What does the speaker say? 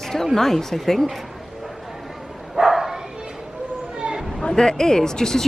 Still nice, I think. There is, just as